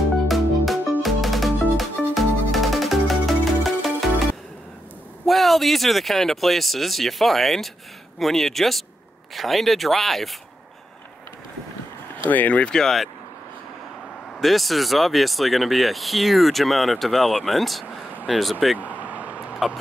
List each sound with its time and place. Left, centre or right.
0.3 s music: centre
5.2 s speech: centre
12.3 s speech: left
12.7 s speech: centre
14.4 s speech: centre
19.0 s a sound: right